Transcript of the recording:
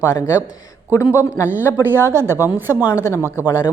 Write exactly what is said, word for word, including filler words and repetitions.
பாருங்கள். குடும்பம் நல்லபடியாக அந்த வம்சமானது நமக்கு வளரும்.